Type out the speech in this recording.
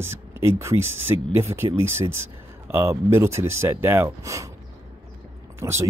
increased significantly since Middleton has sat down. So